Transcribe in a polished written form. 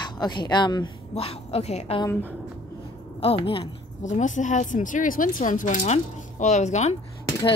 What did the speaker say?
Okay, wow, okay, oh man. Well, they must have had some serious windstorms going on while I was gone, because